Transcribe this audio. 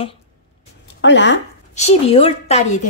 Hola. 12월 달이.